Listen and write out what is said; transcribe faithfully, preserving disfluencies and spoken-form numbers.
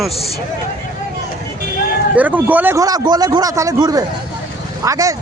এরকম গোলে ঘোরা, গোলে ঘোরা, তাহলে ঘুরবে আগে।